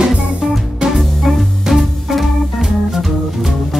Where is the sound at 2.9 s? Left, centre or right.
Centre.